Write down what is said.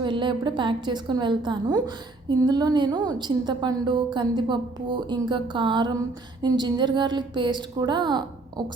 వెళ్ళేటప్పుడు ప్యాక్ చేసుకుని వెళ్తాను. ఇందులో నేను చింతపండు, కందిపప్పు, ఇంకా కారం, నేను ginger garlic paste కూడా ఒక.